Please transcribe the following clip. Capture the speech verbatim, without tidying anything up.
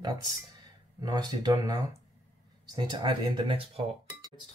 That's nicely done now. Just need to add in the next part. It's